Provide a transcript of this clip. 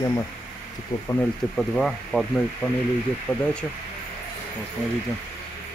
Система теплопанель ТП2. По одной панели идет подача. Вот мы видим.